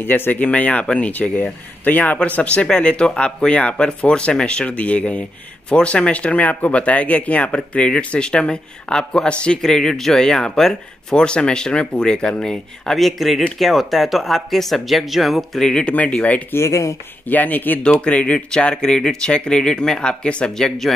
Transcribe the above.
जैसे कि मैं यहाँ पर नीचे गया तो यहाँ पर सबसे पहले तो आपको यहाँ पर 4 सेमेस्टर दिए गए हैं। 4 सेमेस्टर में आपको बताया गया कि यहाँ पर क्रेडिट सिस्टम है, आपको 80 क्रेडिट जो है यहाँ पर 4 सेमेस्टर में पूरे करने हैं। अब ये क्रेडिट क्या होता है, तो आपके सब्जेक्ट जो है वो क्रेडिट में डिवाइड किए गए हैं, यानी कि 2 credit, 4 credit, 6 credit में आपके सब्जेक्ट जो है।